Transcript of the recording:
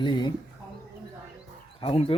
खाऊन पिऊन.